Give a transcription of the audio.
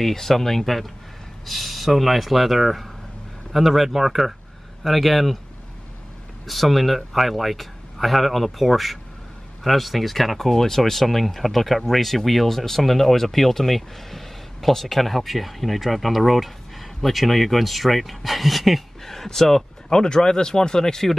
Something, but so nice leather and the red marker. And again, something that I like. I have it on the Porsche, and I just think it's kind of cool. It's always something I'd look at, racy wheels. It was something that always appealed to me. Plus it kind of helps you, you know, drive down the road, let you know you're going straight. So I want to drive this one for the next few